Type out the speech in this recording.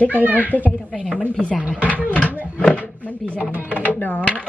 Trái cây đâu, trái cây đâu, đây nè, bánh pizza nè. Bánh pizza nè. Đó.